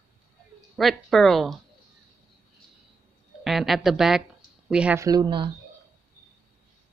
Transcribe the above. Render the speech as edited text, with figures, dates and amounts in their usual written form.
Red Pearl. And at the back we have Luna.